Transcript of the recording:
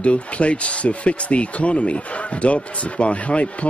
Pledged to fix the economy dogged by high